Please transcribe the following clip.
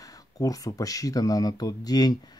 курсу посчитано на тот день.